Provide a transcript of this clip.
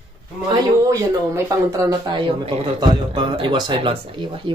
Ay, oo, yan o. May pangontra na tayo. May pangontra tayo pa iwas high blood. Iwas.